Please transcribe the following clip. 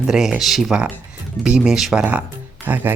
ಅಂದರೆ ಶಿವ, ಭೀಮೇಶ್ವರ. ಹಾಗಾಗಿ.